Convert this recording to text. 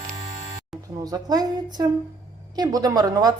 Воно заклеюється і буде маринуватися.